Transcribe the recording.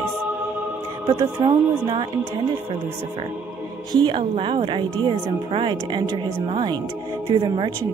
But the throne was not intended for Lucifer. He allowed ideas and pride to enter his mind through the merchandise.